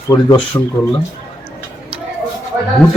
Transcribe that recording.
পরিদর্শন করলাম। বুথ।